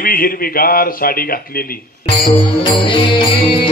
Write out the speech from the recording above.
हिरवीगार साडी घातलेली.